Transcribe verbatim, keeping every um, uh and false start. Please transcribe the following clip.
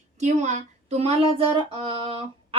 किंवा तुम्हाला जर